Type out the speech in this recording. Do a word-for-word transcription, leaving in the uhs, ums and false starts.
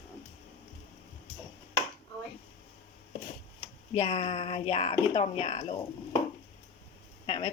เอาไหม อย่าอย่าพี่ตอมอย่าลูก อ่ะไม่